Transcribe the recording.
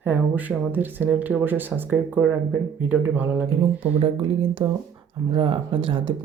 হ্যাঁ, অবশ্যই আমাদের চ্যানেলটি অবশ্যই সাবস্ক্রাইব করে রাখবেন ভিডিওটি ভালো লাগলে। এবং প্রোডাক্টগুলি কিন্তু আমরা আপনাদের হাতে।